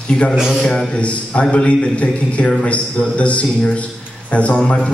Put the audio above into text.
You got to look at is, I believe in taking care of the seniors as on my.